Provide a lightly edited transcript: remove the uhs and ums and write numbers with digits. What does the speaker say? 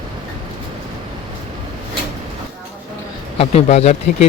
আপনি বাজার থেকে